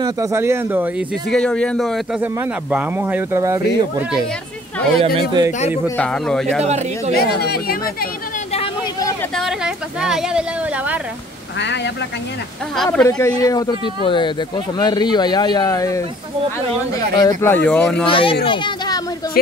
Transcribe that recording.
Está saliendo y si sigue lloviendo esta semana, vamos a ir otra vez al río porque obviamente hay que disfrutarlo. Allá. Estaba rico, pero deberíamos de ir donde dejamos ir con los flotadores la vez pasada, allá del lado de la barra. Ajá, allá por la cañera. Ajá, pero es que ahí es otro tipo de cosas, no es río, allá ya es. ¿A dónde? Es playón, no hay.